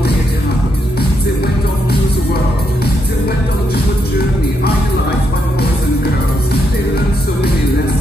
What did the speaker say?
It happened. They went off to the world. They went on to a journey idolized by boys and girls. They learned so many lessons.